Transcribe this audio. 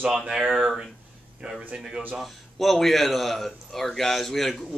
On there and everything that goes on? Well, we had our guys. We had a